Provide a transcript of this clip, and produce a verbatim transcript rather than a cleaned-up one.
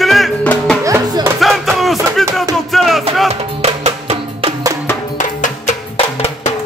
Центъра на събитията от целия свят.